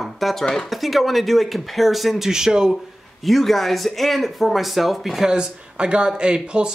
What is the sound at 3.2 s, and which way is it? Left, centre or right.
Speech, centre.